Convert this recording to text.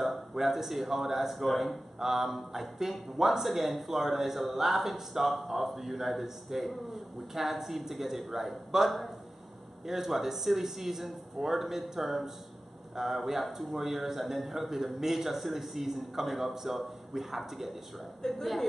We have to see how that's going. I think, once again, Florida is a laughing stock of the United States. We can't seem to get it right. But here's what, it's silly season for the midterms. We have 2 more years, and then there'll be the major silly season coming up. So we have to get this right. The good